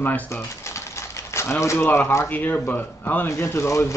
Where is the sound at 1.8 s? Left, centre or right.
Left.